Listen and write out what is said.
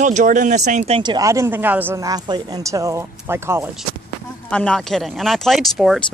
Told Jordan the same thing too. I didn't think I was an athlete until like college. I'm not kidding. And I played sports.